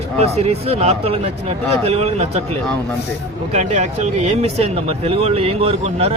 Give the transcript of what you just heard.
Series north వాళ్ళకి నచ్చినట్టుగా తెలుగు వాళ్ళకి నచ్చట్లేదు. అవును, అంతే. ఓకే, అంటే యాక్చువల్గా ఏం మిస్ అయిందా మరి? తెలుగు వాళ్ళు ఏం కోరుకుంటున్నారు?